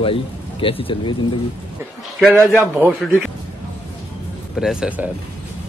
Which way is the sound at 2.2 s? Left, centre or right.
Centre.